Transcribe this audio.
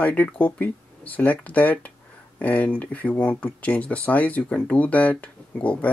I did copy, select that, and if you want to change the size you can do that. Go back.